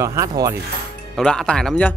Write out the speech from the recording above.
Hát hò thì nó đã tài lắm nhá.